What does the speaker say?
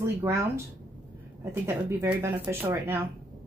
Ground. I think that would be very beneficial right now.